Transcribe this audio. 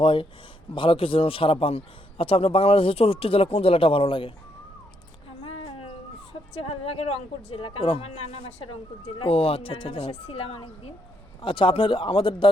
হয়, ভালো কিছু যেন সাড়া পান। আচ্ছা, আপনার বাংলাদেশের 64 জেলা কোন জেলাটা ভালো লাগে? আমার সবচেয়ে ভালো লাগে রংপুর জেলা, কারণ আমার নানা বাসা রংপুর জেলা। ও আচ্ছা, আচ্ছা, নানা বাসা ছিলাম অনেকদিন। আচ্ছা, আপনার আমাদের।